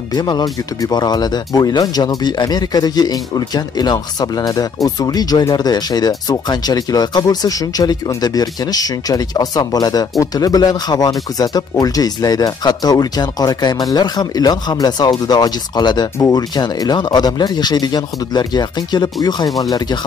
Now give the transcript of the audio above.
Bemalol yutib yubora oladi. Bu ilon Janubiy Amerikadagi eng ulkan ilon hisoblanadi. U suvli joylarda yashaydi. Suv qanchalik loyqa bo'lsa, shunchalik unda berkinish shunchalik oson bo'ladi. U tili bilan havoni kuzatib, o'lja izlaydi. Hatto ulkan qora kaymanlar ham ilon hamlasi oldida ojiz qoladi. Bu ulkan ilon odamlar yashaydigan hududlarga yaqin kelib, uy hayvonlariga.